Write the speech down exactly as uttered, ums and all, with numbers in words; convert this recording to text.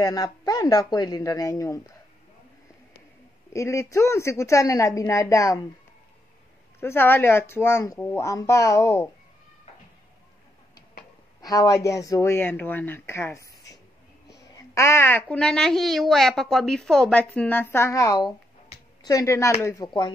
Yanapenda kweli ndani ya nyumba, ili tu nsikutane na binadamu. Sasa wale watu wangu ambao hawajazoea ndo wana kazi. Ah, kuna na hii huwa yapakwa before but nasahau. Twende nalo hivyo kwa.